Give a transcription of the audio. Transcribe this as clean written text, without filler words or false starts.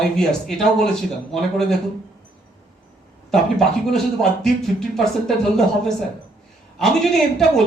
Years, এটাও বলেছিলাম, মনে করে দেখুন। তো আপনি বাকিগুলো শুধু বাদ দিয়ে 15%-টা ধরলে হবে স্যার? আমি যদি এটা বলি।